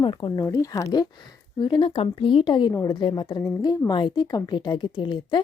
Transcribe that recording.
ಮಾಡ್ಕೊಂಡು ನೋಡಿ. ಹಾಗೆ ವಿಡಿಯೋನ ಕಂಪ್ಲೀಟಾಗಿ ನೋಡಿದ್ರೆ ಮಾತ್ರ ನಿಮಗೆ ಮಾಹಿತಿ ಕಂಪ್ಲೀಟಾಗಿ ತಿಳಿಯುತ್ತೆ.